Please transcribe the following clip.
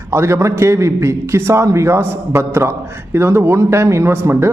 அதுக்கப்புறம் KVP Kisan Vikas Patra, இது வந்து one time investment.